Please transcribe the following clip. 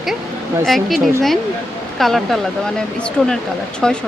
একই ডিজাইন, কালারটা আলাদা, মানে স্টোনের কালার, 600।